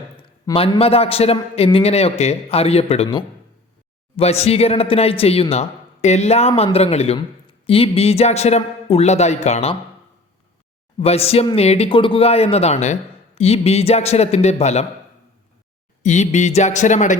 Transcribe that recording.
മന്മഥാക്ഷരം എന്നിങ്ങനെയൊക്കെ അറിയപ്പെടുന്നു. വശീകരണത്തിനായി ചെയ്യുന്ന എല്ലാ മന്ത്രങ്ങളിലും ഈ ബീജാക്ഷരം ഉള്ളതായി കാണാം. വശ്യം നേടിക്കൊടുക്കുക എന്നതാണ് ഈ ബീജാക്ഷരത്തിന്റെ ഫലം. ഈ ബീജാക്ഷരമടങ്ങിയ